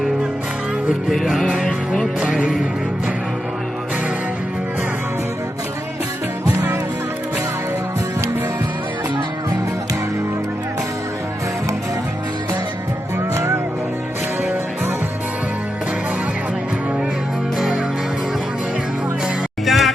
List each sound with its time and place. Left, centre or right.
1.1 s music: centre
1.6 s music: centre
19.6 s music: centre